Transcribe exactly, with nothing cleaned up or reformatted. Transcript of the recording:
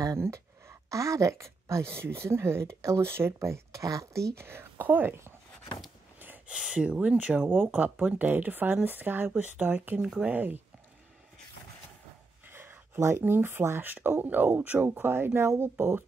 And Attic by Susan Hood, illustrated by Kathy Corey. Sue and Joe woke up one day to find the sky was dark and gray. Lightning flashed. Oh no, Joe cried. Now we'll both